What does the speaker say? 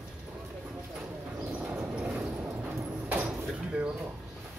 At vi laver det.